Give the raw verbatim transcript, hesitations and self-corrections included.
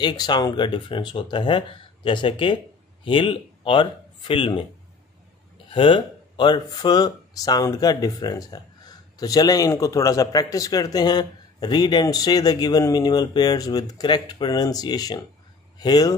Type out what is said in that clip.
एक साउंड का डिफरेंस होता है, जैसे कि हिल और फिल में ह और फ साउंड का डिफरेंस है। तो चलें इनको थोड़ा सा प्रैक्टिस करते हैं। Read and say the given minimal pairs with correct pronunciation. Hill.